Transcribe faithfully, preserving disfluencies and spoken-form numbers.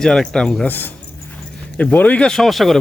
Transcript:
আর একটা আম গাছ, এই বড়ই গাছ সমস্যা করে।